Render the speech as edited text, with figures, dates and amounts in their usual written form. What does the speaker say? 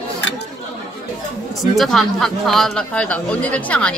진짜 달다. 언니들 취향 아니야.